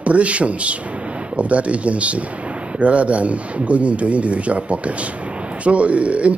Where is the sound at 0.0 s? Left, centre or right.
Right.